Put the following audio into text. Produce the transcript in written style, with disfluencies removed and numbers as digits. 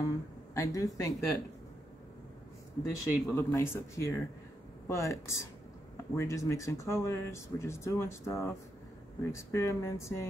I do think that this shade would look nice up here, but we're just mixing colors, we're just doing stuff, we're experimenting.